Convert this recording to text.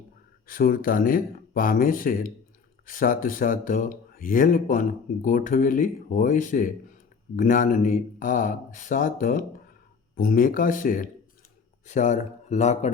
સુરતાને પામે છે. સાત સાત હેલ પણ ગોઠવેલી હોય છે. જ્ઞાનની આ સાત ભૂમિકા છે. ચાર લાકડા.